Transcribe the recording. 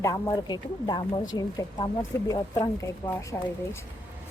ડામર કંઈક, ડામર જેવી કંઈક, ડામરથી બી અતરંગ કંઈક વાસ આવી રહી છે.